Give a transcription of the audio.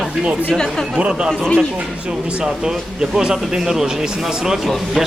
Хлопця, бородатого такого всього вусатого, якого завтра день народження, 18 років. Я